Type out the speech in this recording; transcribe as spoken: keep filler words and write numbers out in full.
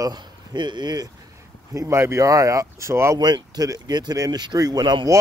He, he, he might be all right. I, so I went to the, get to the end of the street. When I'm walking.